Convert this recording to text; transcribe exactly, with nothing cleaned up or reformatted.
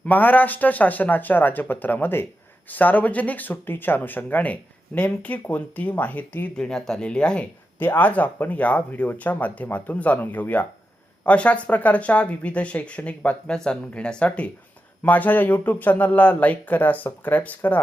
महाराष्ट्र शासनाच्या राजपत्रामध्ये सार्वजनिक सुट्टीच्या अनुषंगाने नेमकी कोणती माहिती देण्यात आलेली आहे ते आज आपण या व्हिडिओच्या माध्यमातून जाणून घेऊया. अशाच प्रकारच्या विविध शैक्षणिक बातम्या जाणून घेण्यासाठी माझ्या या यूट्यूब चॅनलला लाईक करा, सबस्क्राईब करा.